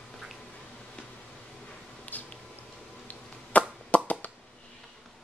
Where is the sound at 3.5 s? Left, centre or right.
Left.